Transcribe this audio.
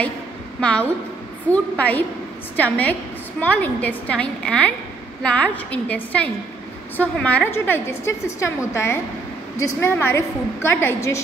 Mouth, food pipe, stomach, small intestine and large intestine. So हमारा जो digestive system होता है जिसमें हमारे फूड का डाइजेशन।